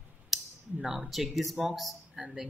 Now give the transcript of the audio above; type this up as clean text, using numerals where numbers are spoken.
Now check this box and then